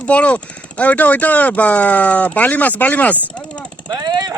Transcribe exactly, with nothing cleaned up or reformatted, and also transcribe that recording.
বড়। আর ওইটা ওইটা বা- বালি মাছ, বালি মাছ। ভাই।